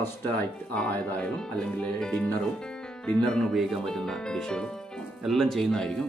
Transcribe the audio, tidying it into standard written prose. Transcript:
First ആയതായാലും അല്ലെങ്കിൽ ഡിന്നറിന് ഉപയോഗിക്കാൻ പറ്റുന്ന ഡിഷുകളും എല്ലാം ചെയ്യുന്നതായിരിക്കും.